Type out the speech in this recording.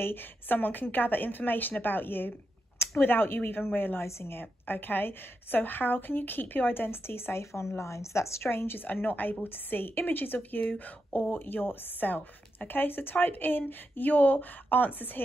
Someone can gather information about you without you even realizing it, okay? So how can you keep your identity safe online so that strangers are not able to see images of you or yourself? Okay, so type in your answers here.